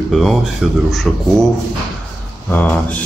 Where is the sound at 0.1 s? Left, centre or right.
Centre.